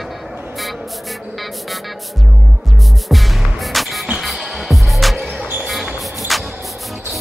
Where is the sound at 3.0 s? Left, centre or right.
Centre.